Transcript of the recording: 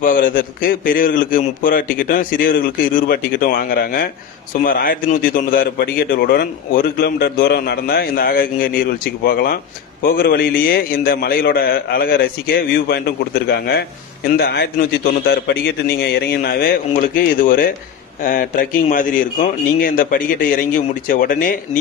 போகிறதுக்கு பெரியவர்களுக்கு 30 ரூபா டிக்கெட்டும் சிறியவர்களுக்கு 20 ரூபாய் டிக்கெட்டும் வாங்குறாங்க. சுமார் 1196 படிக்கட்டுகளுடன் 1 கிலோமீட்டர் தூரம் நடந்தால் இந்த ஆகாயகங்கை நீர்வீழ்ச்சிக்கு போகலாம். போகிற வழியிலேயே இந்த மலைகளோட அழகை ரசிக்க வியூ பாயிண்ட்டும் கொடுத்துருக்காங்க. இந்த 1196 படிக்கட்டு நீங்கள் இறங்கினாவே உங்களுக்கு இது ஒரு ட்ரெக்கிங் மாதிரி இருக்கும். நீங்கள் இந்த படிக்கட்டை இறங்கி முடித்த உடனே.